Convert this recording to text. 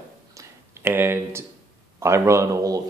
And I run all of